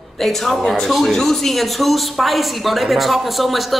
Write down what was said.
They talking too juicy and too spicy, bro. They been talking so much stuff.